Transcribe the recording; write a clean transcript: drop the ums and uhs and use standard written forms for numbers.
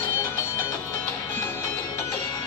(no speech)